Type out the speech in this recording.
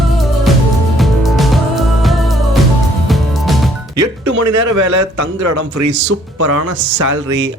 8 மணி நேரம் வேலை, தங்குற இடம் ஃப்ரீ, சூப்பரான சேலரி.